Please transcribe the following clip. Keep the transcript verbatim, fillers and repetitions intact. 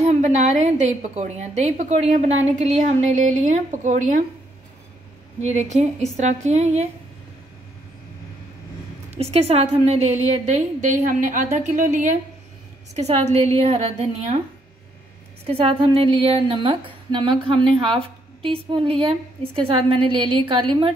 हम बना रहे हैं दही पकौड़ियाँ। दही पकौड़ियाँ बनाने के लिए हमने ले ली हैं पकौड़ियाँ, ये देखें इस तरह की हैं ये। इसके साथ हमने ले लिया दही, दही हमने आधा किलो लिया। इसके साथ ले लिया हरा धनिया, इसके साथ हमने लिया नमक, नमक हमने हाफ टी स्पून लिया। इसके साथ मैंने ले ली काली मिर्च।